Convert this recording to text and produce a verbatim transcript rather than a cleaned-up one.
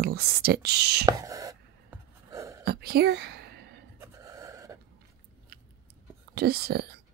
Little stitch up here, just a